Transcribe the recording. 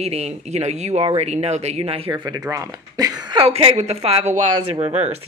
Meeting, you know, you already know that you're not here for the drama. Okay, with the Five of Wands in reverse.